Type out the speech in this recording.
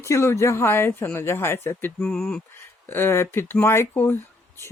Тіло вдягається, надягається під майку.